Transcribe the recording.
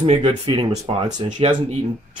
Me a good feeding response, and she hasn't eaten